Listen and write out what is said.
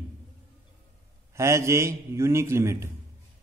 Has a unique limit.